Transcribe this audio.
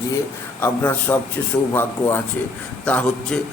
দিয়ে আপনার সবচেয়ে সৌভাগ্য আছে তা হচ্ছে।